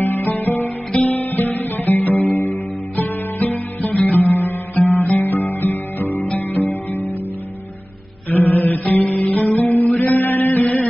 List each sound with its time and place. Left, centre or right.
0.0 s music: left
8.3 s music: left